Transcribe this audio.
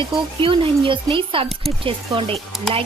Q9 news ని subscribe చేసుకోండి. Like.